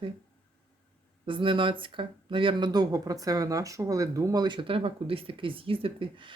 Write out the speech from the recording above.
Зненацька. Навірно, довго про це винашували, думали, що треба кудись таки з'їздити.